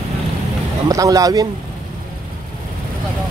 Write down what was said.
Matanglawin.